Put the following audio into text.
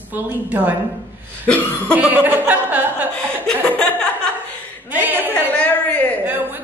Fully done. Nick is hilarious. And we're